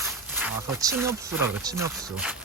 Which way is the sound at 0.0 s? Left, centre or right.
Centre.